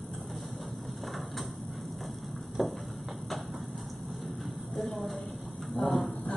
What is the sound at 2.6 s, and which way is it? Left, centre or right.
Clip-clop, centre.